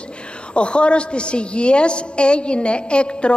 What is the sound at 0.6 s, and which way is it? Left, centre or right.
A woman's voice, left.